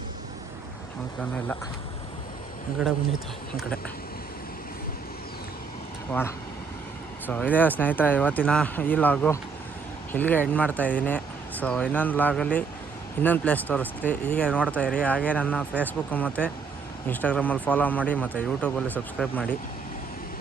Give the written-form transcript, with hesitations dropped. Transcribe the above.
ನೋಡ್ತಾನೆ ಇಲ್ಲ. ಈ ಕಡೆ ಬಂದಿತ್ತು, ಆ ಕಡೆ ಹೋಗೋಣ. ಸೊ ಇದೇ ಸ್ನೇಹಿತರೆ, ಇವತ್ತಿನ ಈ ಲಾಗು ಇಲ್ಲಿಗೆ ಎಂಡ್ ಮಾಡ್ತಾಯಿದ್ದೀನಿ. ಸೊ ಇನ್ನೊಂದು ಲಾಗಲ್ಲಿ ಇನ್ನೊಂದು ಪ್ಲೇಸ್ ತೋರಿಸ್ತೀನಿ. ಹೀಗೆ ನೋಡ್ತಾಯಿರಿ. ಹಾಗೆ ನನ್ನ ಫೇಸ್ಬುಕ್ಕು ಮತ್ತು ಇನ್ಸ್ಟಾಗ್ರಾಮಲ್ಲಿ ಫಾಲೋ ಮಾಡಿ ಮತ್ತು ಯೂಟ್ಯೂಬಲ್ಲಿ ಸಬ್ಸ್ಕ್ರೈಬ್ ಮಾಡಿ.